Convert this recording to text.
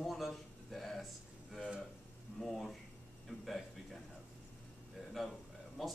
Smaller the ask, the more impact we can have. Now, most